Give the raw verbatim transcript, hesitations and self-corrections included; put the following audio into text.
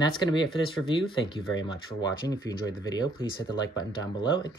That's gonna be it for this review. Thank you very much for watching. If you enjoyed the video, please hit the like button down below and